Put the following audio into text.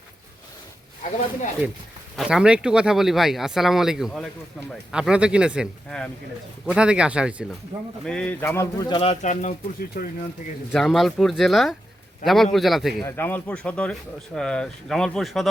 তিন। আচ্ছা, আমরা একটু কথা বলি ভাই। আসসালামু আলাইকুম। ওয়ালাইকুম আসসালাম ভাই। আপনারা তো কিনেছেন? হ্যাঁ, আমি কিনেছি। কোথা থেকে আসা হয়েছিল? আমি জামালপুর জেলা 4 নং তুলসীচর ইউনিয়ন থেকে এসেছি। জামালপুর জেলা, জামালপুর জেলা থেকে। হ্যাঁ, জামালপুর সদর, জামালপুর সদর।